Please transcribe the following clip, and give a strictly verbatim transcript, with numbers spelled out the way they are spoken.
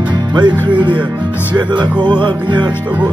Мои крылья цвета такого огня, что.